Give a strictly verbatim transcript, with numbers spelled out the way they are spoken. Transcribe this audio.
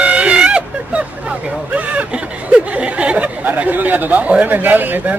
¿La reacción que ha tocado? Joder, me está, me está.